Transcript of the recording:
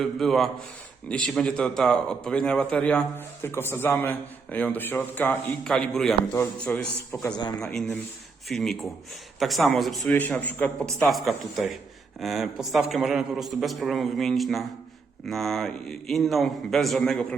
Była, jeśli będzie to ta odpowiednia bateria, tylko wsadzamy ją do środka i kalibrujemy. To, co jest, pokazałem na innym filmiku. Tak samo zepsuje się na przykład podstawka tutaj. Podstawkę możemy po prostu bez problemu wymienić na inną, bez żadnego problemu.